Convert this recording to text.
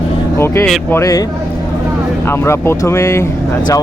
ওকে, এরপরে আমরা প্রথমে যাওয়া।